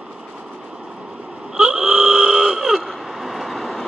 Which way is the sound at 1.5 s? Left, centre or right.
Centre.